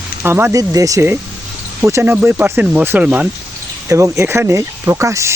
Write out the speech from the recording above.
আমাদের দেশে 95% মুসলমান এবং এখানে প্রকাশ।